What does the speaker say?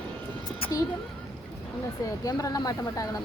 இல்லை, கேமராலாம் மாட்ட மாட்டாங்களா?